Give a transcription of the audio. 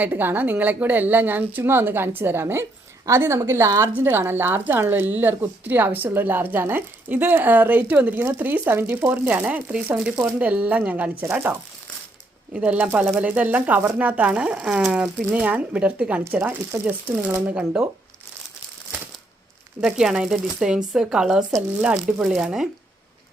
ആയിട്ട് കാണാം. നിങ്ങളെ കൂടെ എല്ലാം ഞാൻ ചുമ്മാ ഒന്ന് കാണിച്ചു തരാമേ. ആദ്യം നമുക്ക് ലാർജിന്റെ കാണാം. ലാർജ് ആണല്ലോ എല്ലാവർക്കും ഒത്തിരി ആവശ്യമുള്ള ലാർജാണ്. ഇത് റേറ്റ് വന്നിരിക്കുന്നത് 374-ന്റെ ആണ്. 374-ന്റെ എല്ലാം ഞാൻ കാണിച്ചു തരാം കേട്ടോ. ഇതെല്ലാം പല പല, ഇതെല്ലാം കവറിനകത്താണ്. പിന്നെ ഞാൻ വിടർത്തി കാണിച്ചു തരാം. ഇപ്പം ജസ്റ്റ് നിങ്ങളൊന്ന് കണ്ടു. ഇതൊക്കെയാണ് അതിന്റെ ഡിസൈൻസ്, കളേഴ്സ് എല്ലാം അടിപൊളിയാണ്.